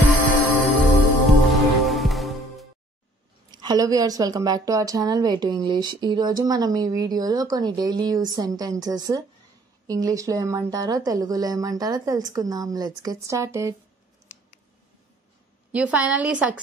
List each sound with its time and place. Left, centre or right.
0.7 s music: centre
3.5 s a woman's voice: centre
15.7 s a woman's voice: centre